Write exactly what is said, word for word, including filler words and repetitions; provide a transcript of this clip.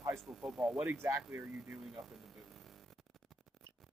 high school football. What exactly are you doing up in the booth?